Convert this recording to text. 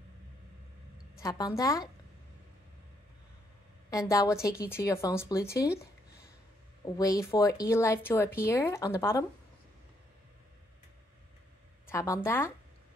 Tap on that. And that will take you to your phone's Bluetooth. Wait for eLife to appear on the bottom. Tap on that.